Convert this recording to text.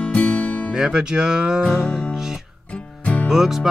Never judge books.